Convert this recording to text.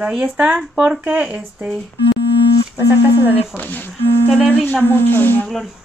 Ahí está, porque pues acá se la dejo, doña Gloria. Que le rinda mucho, doña Gloria.